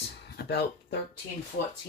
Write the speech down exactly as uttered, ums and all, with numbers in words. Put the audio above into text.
About thirteen, fourteen.